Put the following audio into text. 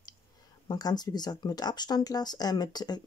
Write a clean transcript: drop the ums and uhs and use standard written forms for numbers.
Man kann es, wie gesagt, mit Abstand lassen, mit